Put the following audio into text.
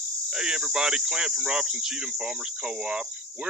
Hey everybody, Clint from Robertson Cheatham Farmers Co-op. We're